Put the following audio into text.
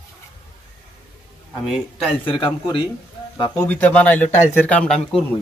আমি টাইলসের কাম করি বা কবিতা বানাইলে টাইলসের কামটা আমি করবই।